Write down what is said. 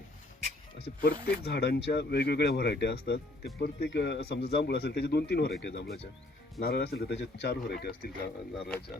असे प्रत्येक झाडांच्या वेगवेगळ्या व्हरायटी असतात. ते प्रत्येक समजा जांभूळ असेल त्याच्या दोन तीन व्हरायटी आहेत जांभळाच्या, नारळ असेल तर त्याच्या चार व्हरायटी असतील नारळाच्या.